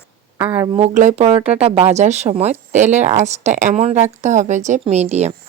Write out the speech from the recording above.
আর মোগলাই পরোটাটা ভাজার সময় তেলের আঁচটা এমন রাখতে হবে যে মিডিয়াম।